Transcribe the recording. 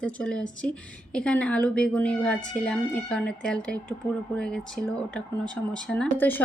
চলে আসছি। এখানে আলু বেগুনি ভাজছিলাম, এ কারণে তেলটা একটু পুরো পুড়ে গেছিলো, ওটা কোনো সমস্যা না। তো।